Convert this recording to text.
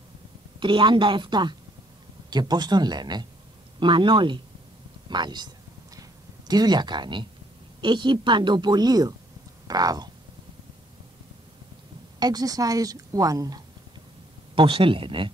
37. Και πώς τον λένε; Μανώλη. Μάλιστα. Τι δουλειά κάνει; Έχει παντοπωλείο. Μπράβο. Exercise 1. Πώς σε λένε;